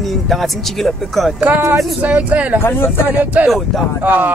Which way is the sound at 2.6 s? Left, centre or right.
Left.